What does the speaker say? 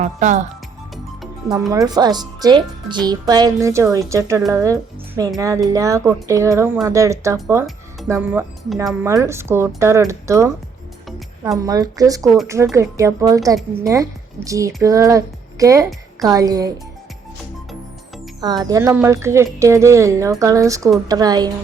കേട്ടോ. നമ്മൾ ഫസ്റ്റ് ജീപ്പായിരുന്നു ചോദിച്ചിട്ടുള്ളത്. പിന്നെ എല്ലാ കുട്ടികളും അതെടുത്തപ്പോൾ നമ്മൾ സ്കൂട്ടർ എടുത്തു. നമ്മൾക്ക് സ്കൂട്ടർ കിട്ടിയപ്പോൾ തന്നെ ജീപ്പുകളൊക്കെ കാലിയായി. ആദ്യം നമ്മൾക്ക് കിട്ടിയത് യെല്ലോ കളർ സ്കൂട്ടറായിരുന്നു.